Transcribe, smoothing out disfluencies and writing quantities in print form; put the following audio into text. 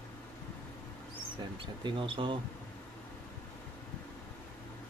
Same setting also.